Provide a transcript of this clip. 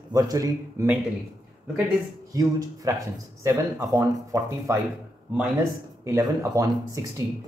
virtually mentally. Look at these huge fractions, 7 upon 45 minus 11 upon 60.